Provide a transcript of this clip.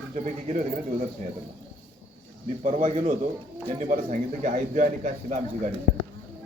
तुमच्यापैकी गेले होते का देवदर्शन यात्रेला? मी परवा गेलो होतो, त्यांनी मला सांगितलं की अयोध्या आणि काशीला आमची गाडी.